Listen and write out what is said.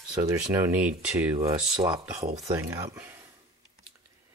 So there's no need to slop the whole thing up.